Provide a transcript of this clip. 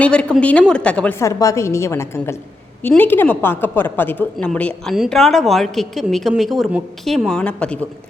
அனைவருக்கும் தினம் ஒரு தகவல் சார்பாக இனிய வணக்கங்கள். இன்றைக்கி நம்ம பார்க்க போகிற பதிவு நம்முடைய அன்றாட வாழ்க்கைக்கு மிக மிக ஒரு முக்கியமான பதிவு.